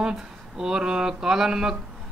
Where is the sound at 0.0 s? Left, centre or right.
Centre.